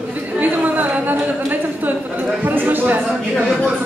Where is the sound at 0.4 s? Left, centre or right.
Right.